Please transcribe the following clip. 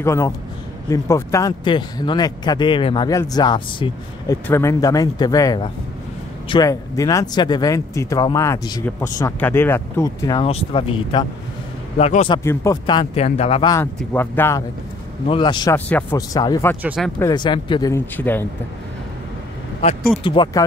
Dicono l'importante non è cadere ma rialzarsi, è tremendamente vera. Cioè, dinanzi ad eventi traumatici che possono accadere a tutti nella nostra vita, la cosa più importante è andare avanti, guardare, non lasciarsi affossare. Io faccio sempre l'esempio dell'incidente. A tutti può